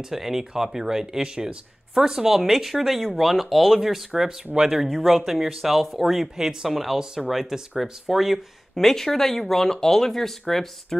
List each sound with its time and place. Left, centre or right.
0.1 s speech: centre
4.1 s speech: centre
4.8 s speech: centre
5.1 s speech: centre
6.3 s speech: centre
6.7 s speech: centre
8.7 s speech: centre